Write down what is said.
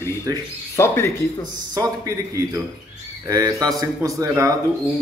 Só periquito? Só de periquito. Está sendo considerado o